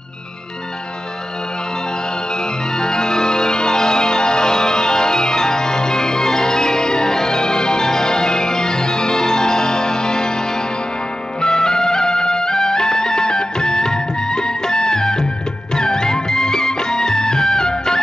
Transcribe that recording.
(no speech)